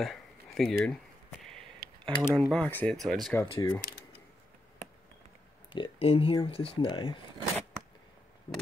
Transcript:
Figured I would unbox it, so I just got to get in here with this knife.